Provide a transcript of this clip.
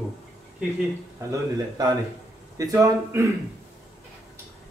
Khi khi a lo ni leh ta a ni. Tichuan.